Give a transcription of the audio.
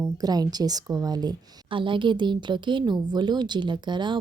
Grind చేసుకోవాలి. అలాగే దీంట్లోకి నువ్వులు, జీలకర్ర,